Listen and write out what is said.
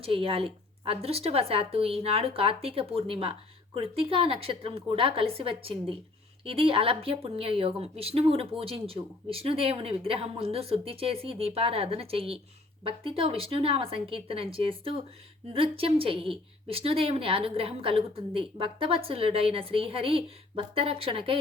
చెయ్యాలి. అదృష్టవశాత్తు ఈనాడు కార్తీక పూర్ణిమ, కృత్తికా నక్షత్రం కూడా కలిసి వచ్చింది. ఇది అలభ్య పుణ్యయోగం. విష్ణువును పూజించు. విష్ణుదేవుని విగ్రహం ముందు శుద్ధి చేసి దీపారాధన చెయ్యి. భక్తితో విష్ణునామ సంకీర్తనం చేస్తూ నృత్యం చెయ్యి. విష్ణుదేవుని అనుగ్రహం కలుగుతుంది. భక్తవత్సలుడైన శ్రీహరి భక్తరక్షణకై.